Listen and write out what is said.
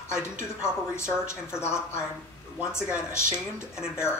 I didn't do the proper research, and for that I'm once again ashamed and embarrassed.